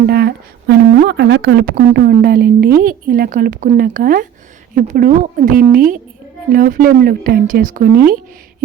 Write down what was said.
మనము అలా కలుపుకుంటూ ఉండాలండి. ఇలా కలుపుకున్నాక ఇప్పుడు దీన్ని లో ఫ్లేమ్లోకి టర్న్ చేసుకొని.